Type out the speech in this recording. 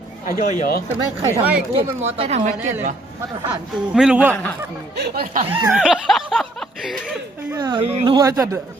อโยเหรอ แต่ไม่ใครทำ ไม่กูว่ามันมอ ใครทำแพ็กเกจวะ มาตรฐานกู ไม่รู้อะไอ้เหี้ยรู้ว่าจะ